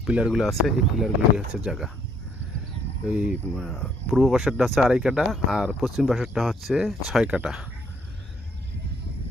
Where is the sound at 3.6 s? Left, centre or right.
Centre.